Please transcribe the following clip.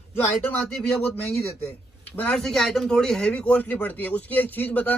जो आइटम आती है भैया बहुत महंगी देते हैं। बनारसी की आइटम थोड़ी हैवी कॉस्टली पड़ती है। उसकी एक चीज बता।